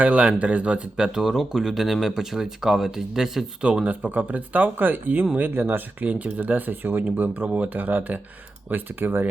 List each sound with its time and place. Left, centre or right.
0.0 s speech: right; by 3.4 s centre
3.8 s speech: right